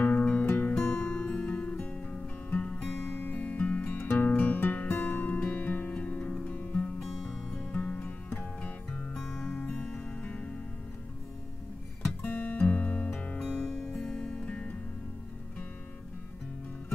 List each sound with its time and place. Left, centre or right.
0.0 s music: left
0.7 s music: left
1.2 s music: left
3.0 s music: left
4.0 s music: left
9.3 s music: left
12.2 s music: left
14.0 s music: centre